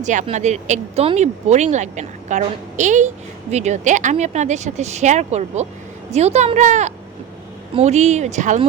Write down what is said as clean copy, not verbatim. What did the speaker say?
যে আপনাদের একদমই বোরিং লাগবে না, কারণ এই ভিডিওতে আমি আপনাদের সাথে শেয়ার করব, যেহেতু আমরা মুড়ি ঝালমুড়ি।